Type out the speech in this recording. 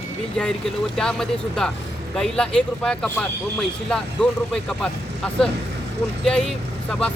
Bill जाहीर केलं व त्यामध्ये सुद्धा गाईला 1 रुपया कपात व म्हैशीला 2 रुपये कपात असं कोणत्याही सभासद.